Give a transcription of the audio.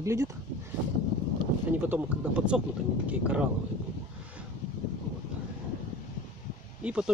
Выглядит. Они потом, когда подсохнут, они такие коралловые будут. Вот. И потом.